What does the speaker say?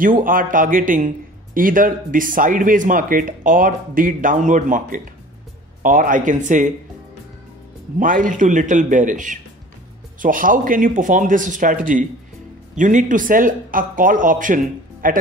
You are targeting either the sideways market or the downward market, or I can say mild to little bearish. So how can you perform this strategy? You need to sell a call option at a